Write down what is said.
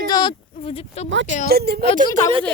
먼저 무직 떠볼게요. 진짜 내 말 눈 감으세요.